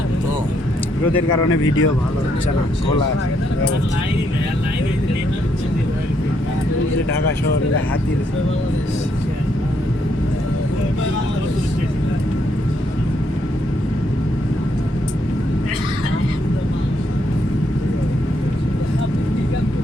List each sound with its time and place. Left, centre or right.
1.5 s speech: left